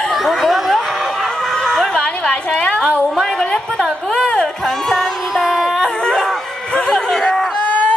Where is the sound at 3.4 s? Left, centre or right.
Centre.